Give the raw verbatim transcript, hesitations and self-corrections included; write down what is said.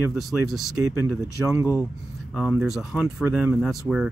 Of the slaves escape into the jungle. Um, there's a hunt for them, and that's where